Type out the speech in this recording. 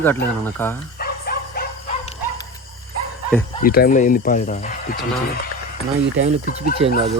కట్టలేదు అన్నక. ఈ టైంలో ఏంది పాడరా పిచ్చి పిచ్చి? అన్న ఈ టైంలో పిచ్చి పిచ్చి ఏం కాదు.